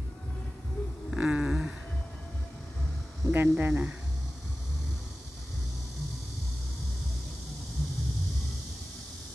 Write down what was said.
Ganda na.